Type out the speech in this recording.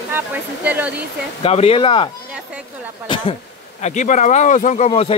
Ah, pues si usted lo dice. Gabriela. Le acepto la palabra. Aquí para abajo son como